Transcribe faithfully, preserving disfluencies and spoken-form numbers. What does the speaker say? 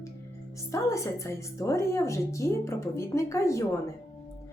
Сталася ця історія в житті проповідника Йони.